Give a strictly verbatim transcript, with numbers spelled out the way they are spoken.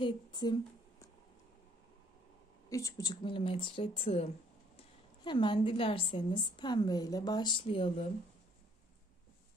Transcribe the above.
Ettim. üç buçuk milimetre tığım. Hemen dilerseniz pembeyle başlayalım.